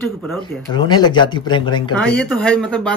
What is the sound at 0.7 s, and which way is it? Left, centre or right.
Speech, centre.